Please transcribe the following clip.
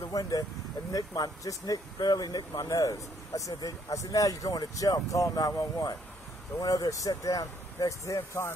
The window and barely nicked my nose. I said, now you're going to jail. Call 911. So I went over there, sat down next to him,